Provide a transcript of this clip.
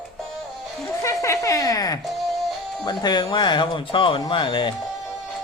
บันเทิงมากครับผมชอบมันมากเลย